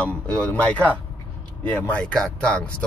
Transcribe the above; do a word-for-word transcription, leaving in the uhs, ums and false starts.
Um, Micah. Yeah, Micah, thanks.